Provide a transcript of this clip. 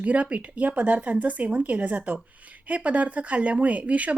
पीठ या पदार्थांचं सेवन केलं जातं. हे पदार्थ खाल्ल्यामुळे विष.